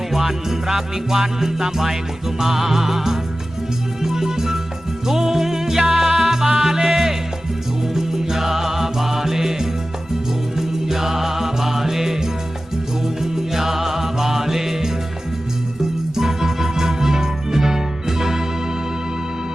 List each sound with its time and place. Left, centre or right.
0.1 s music: centre
13.5 s music: centre
16.1 s music: centre